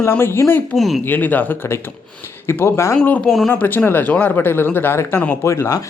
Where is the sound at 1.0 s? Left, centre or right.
Left.